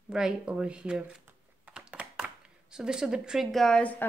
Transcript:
right over here. So this is the trick, guys.